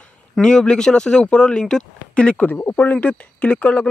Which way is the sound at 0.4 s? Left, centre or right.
Centre.